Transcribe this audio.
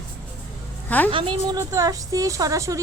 হ্যাঁ, আমি মূলত আসছি সরাসরি।